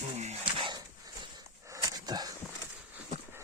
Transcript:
Так.